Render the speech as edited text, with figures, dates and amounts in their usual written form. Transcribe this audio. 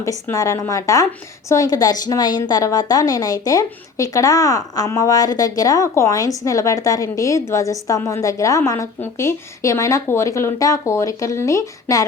పంపిస్తున్నారనమాట. So ఇంకా దర్శనం అయిన తర్వాత నేనైతే ఇక్కడ అమ్మవారి దగ్గర కాయిన్స్ నిలబెడతారండి ధ్వజస్తంభం దగ్గర. మనకి ఏమైనా కోరికలు ఉంటే ఆ కోరికల్ని.